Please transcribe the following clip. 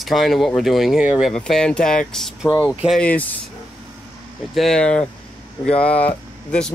Kind of what we're doing here. We have a Phanteks Pro case right there. We got this